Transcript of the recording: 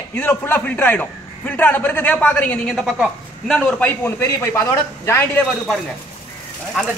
இதுல ஃபுல்லா ஃபில்டர் ஆயிடும். ஃபில்டர் ஆன பிறகு இதே பாக்குறீங்க நீங்க இந்த பக்கம் இன்னொன்னு ஒரு பைப் ஒன்று பெரிய பைப் அதோட ஜாயிண்டிலே வருது பாருங்க. அந்த.